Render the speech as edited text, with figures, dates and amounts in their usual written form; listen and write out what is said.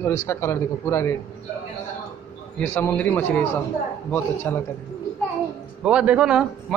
और इसका कलर देखो पूरा रेड। ये समुद्री मछली है सब, बहुत अच्छा लगता है। बाबा देखो ना।